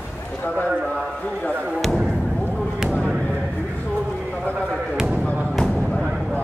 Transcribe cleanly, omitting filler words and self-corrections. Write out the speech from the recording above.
ただいま神社正面大鳥居前で重曹に叩かれておりますお太鼓は。